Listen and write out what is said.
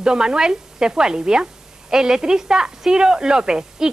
Don Manuel se fue a Libia. El letrista Ciro López. Y